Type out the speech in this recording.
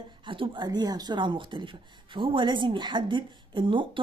هتبقى ليها سرعة مختلفة، فهو لازم يحدد النقطة.